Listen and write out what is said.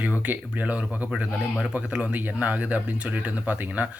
okay, இப்படியெல்லாம் ஒரு பக்கம் போயிட்டு இருந்தாலே மறுபக்கத்தில் வந்து என்ன ஆகுது அப்படின்னு சொல்லிட்டு வந்து பார்த்தீங்கன்னா,